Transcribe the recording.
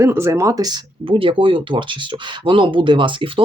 Займатися будь-якою творчістю. Воно буде вас і в